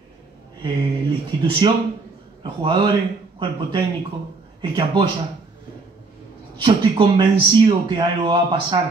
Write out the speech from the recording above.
La institución, los jugadores, cuerpo técnico, el que apoya. Yo estoy convencido que algo va a pasar.